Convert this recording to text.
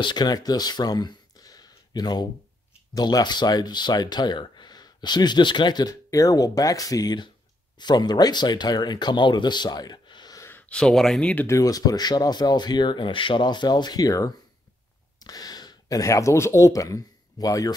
Disconnect this from, you know, the left side tire. As soon as you disconnect it, air will backfeed from the right side tire and come out of this side. So what I need to do is put a shutoff valve here and a shutoff valve here and have those open while you're